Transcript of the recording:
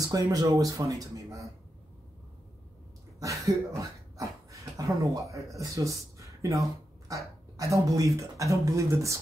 Disclaimers are always funny to me, man. I don't know why. It's just, you know, I don't believe the.